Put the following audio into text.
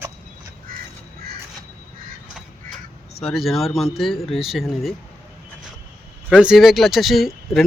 Sorry, జనవరి month registration ఇది. Friends, ఈ vehicle వచ్చేసి రెండు.